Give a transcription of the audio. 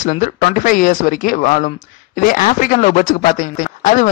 25 years வரைக்கும் வாழும். இதே ஆப்பிரிக்கன் லவ் பேர்ட்ஸுக்கு பார்த்தீங்கன்னா அது.